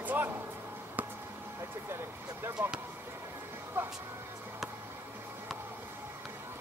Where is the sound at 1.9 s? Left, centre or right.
Right.